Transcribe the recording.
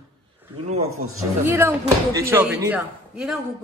Nu a fost. Eram cu copii De ce au aici. venit? Eram cu